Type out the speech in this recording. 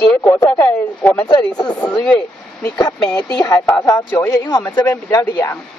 结果大概我们这里是10月，你较平低海拔它9月，因为我们这边比较凉。